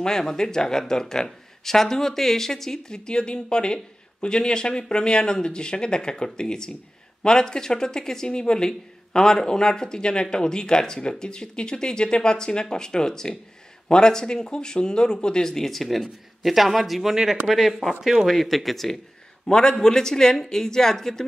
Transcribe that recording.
সময় আমাদের জাগার দরকার। সাধু হতে এসেছি, তৃতীয় দিন পরে পূজনীয় স্বামী প্রমেয়ানন্দজির সঙ্গে দেখা করতে গেছি। মহারাজকে ছোট থেকে চিনি বলেই আমার ওনার প্রতি যেন একটা অধিকার ছিল। কিছুতেই যেতে পারছি না, কষ্ট হচ্ছে। মহারাজ সেদিন খুব সুন্দর উপদেশ দিয়েছিলেন, যেটা আমার জীবনের একেবারে পাথেয় হয়ে থেকেছে। মহারাজ বলেছিলেন, এই যে আজকে তুমি